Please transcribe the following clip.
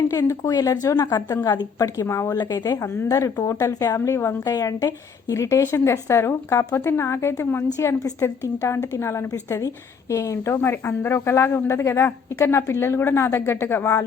అంటే ఎందుకు ఎలర్జో నాకు అర్థం కాదు ఇప్పటికీ. మా వాళ్ళకైతే అందరు టోటల్ ఫ్యామిలీ వంకాయ అంటే ఇరిటేషన్ తెస్తారు. కాకపోతే నాకైతే మంచిగా అనిపిస్తుంది, తింటా అంటే తినాలనిపిస్తుంది. ఏంటో మరి అందరూ ఒకలాగా ఉండదు కదా. ఇక నా పిల్లలు కూడా నా తగ్గట్టుగా వాళ్ళు.